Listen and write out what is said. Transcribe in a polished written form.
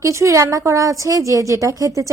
কিছুই রান্না করা আছে, যে যেটা খেতে।